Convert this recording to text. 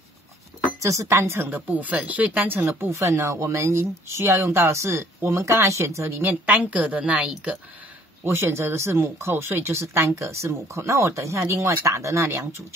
这是单层的部分，所以单层的部分呢，我们需要用到的是我们刚才选择里面单格的那一个，我选择的是母扣，所以就是单格是母扣。那我等一下另外打的那两组。